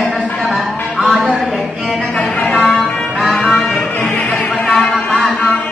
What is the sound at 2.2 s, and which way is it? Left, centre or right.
Music, left.